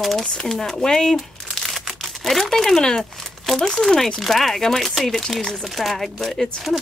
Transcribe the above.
In that way. I don't think I'm gonna, well, this is a nice bag. I might save it to use as a bag, but it's kind of